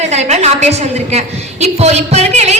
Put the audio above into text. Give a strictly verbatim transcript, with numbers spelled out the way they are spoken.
தலைப்புல நான் பேச வந்திருக்கேன். இப்போ இப்போ இருக்க இளைய.